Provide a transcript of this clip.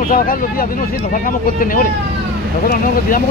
Trabajar los días de noche, nos sacamos contenedores. Nosotros no retiramos.